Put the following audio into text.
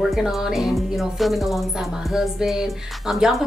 Working on and, you know, filming alongside my husband. Y'all can